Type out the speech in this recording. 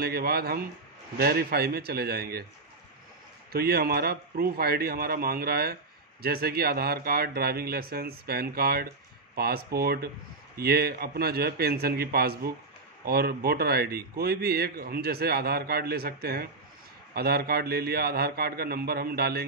के बाद हम वेरीफाई में चले जाएंगे। तो ये हमारा प्रूफ आईडी हमारा मांग रहा है, जैसे कि Aadhaar card, driving licence, PAN card, passport, ये अपना जो है पेंशन की पासबुक और वोटर आईडी। कोई भी एक हम जैसे आधार कार्ड ले सकते हैं। आधार कार्ड ले लिया, आधार कार्ड का नंबर हम डालेंगे।